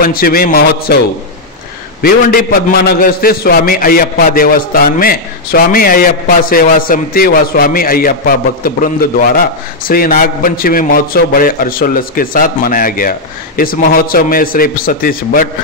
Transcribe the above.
पंचमी महोत्सव। भिवंडी पद्मानगर स्थित स्वामी अय्यप्पा देवस्थान में स्वामी अय्यप्पा सेवा समिति व स्वामी अय्यप्पा भक्त वृंद द्वारा श्री नागपंचमी महोत्सव बड़े हर्षोल्लास के साथ मनाया गया। इस महोत्सव में श्री सतीश भट्ट,